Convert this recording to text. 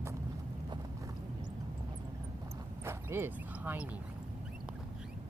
It is tiny.